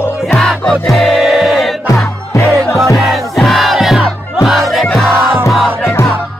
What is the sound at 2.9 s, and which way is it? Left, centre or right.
Crowd, centre.